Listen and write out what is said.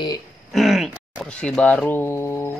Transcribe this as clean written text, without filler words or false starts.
Kursi baru.